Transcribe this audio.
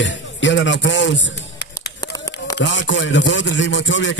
Jedan aplauz. Tako je, da podržimo čovjeka.